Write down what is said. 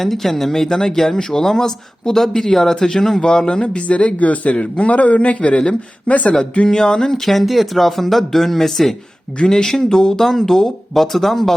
Kendi kendine meydana gelmiş olamaz. Bu da bir yaratıcının varlığını bizlere gösterir. Bunlara örnek verelim. Mesela dünyanın kendi etrafında dönmesi, güneşin doğudan doğup batıdan